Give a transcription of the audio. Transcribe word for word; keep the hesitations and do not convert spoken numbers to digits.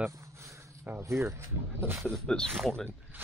Up out here this morning.